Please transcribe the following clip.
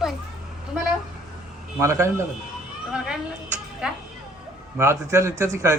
तुम्हाला? मला काय नाही लागत. तुम्हाला काय नाही लागत? काय? मग आता त्याला त्याचं खेळायचं.